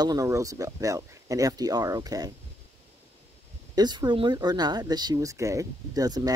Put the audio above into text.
Eleanor Roosevelt and FDR, okay. It's rumored or not that she was gay. Doesn't matter.